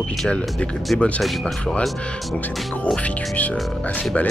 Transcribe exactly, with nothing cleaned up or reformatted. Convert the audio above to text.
Tropicale des, des bonsaïs du parc floral. Donc c'est des gros ficus euh, assez balèzes.